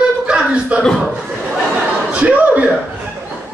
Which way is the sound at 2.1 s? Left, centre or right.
Right.